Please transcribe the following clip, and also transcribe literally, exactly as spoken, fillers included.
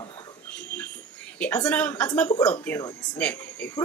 え、東、東袋っていうのはですね、え風呂